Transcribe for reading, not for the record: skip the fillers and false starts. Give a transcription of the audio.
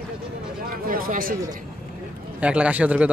180 করে। 1,80,000 করে।